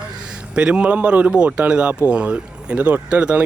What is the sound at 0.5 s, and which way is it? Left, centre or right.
Speech, centre.